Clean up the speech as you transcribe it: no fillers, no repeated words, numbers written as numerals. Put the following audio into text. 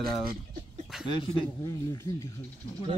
دا۔